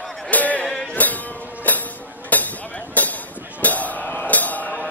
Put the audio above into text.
Hey Jude.